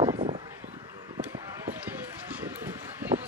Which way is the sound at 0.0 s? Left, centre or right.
Centre.